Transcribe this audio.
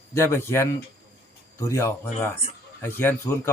อย่าไปเขียนตัวเดียวเพิ่นว่า ให้เขียน